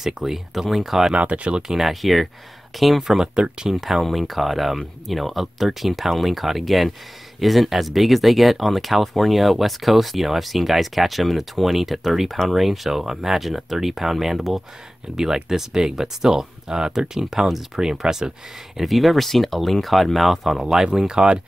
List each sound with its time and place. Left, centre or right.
0.0 s speech: centre
1.1 s speech: right
1.9 s speech: centre
3.3 s speech: right
3.7 s speech: centre
12.3 s speech: centre
12.5 s speech: centre
15.1 s speech: centre
18.8 s speech: centre
20.5 s speech: centre